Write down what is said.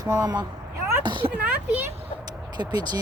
Saçmalama. Ya at gibi ne yapayım? Köpeciğim.